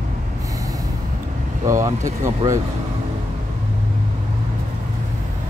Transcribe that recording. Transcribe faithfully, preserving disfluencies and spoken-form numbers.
Well, I'm taking a break.